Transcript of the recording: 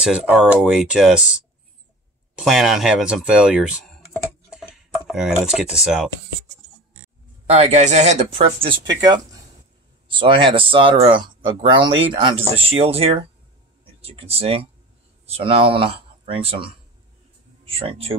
Says ROHS. Plan on having some failures. All right, let's get this out. All right, guys, I had to prep this pickup. So I had to solder a ground lead onto the shield here, as you can see. So now I'm going to bring some shrink tube.